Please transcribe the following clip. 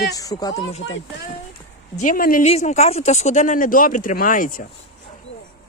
Шукати, може, там. Діма, не лізь, ну кажу, та сходина недобре тримається.